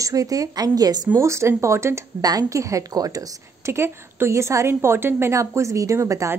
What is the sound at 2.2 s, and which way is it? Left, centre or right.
A woman's voice, right.